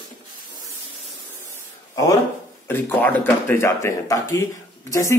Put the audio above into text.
और रिकॉर्ड करते जाते हैं, ताकि जैसे।